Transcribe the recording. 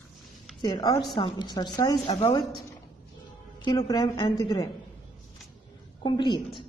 There are some exercise about kilogram and gram. Complete.